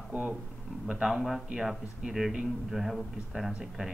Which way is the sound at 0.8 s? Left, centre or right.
Centre.